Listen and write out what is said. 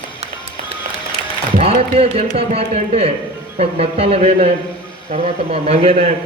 Bharatiya Janata party అంటే ఒక మత్తాల వేనాయక్, తర్వాత మా మంగేనాయక్.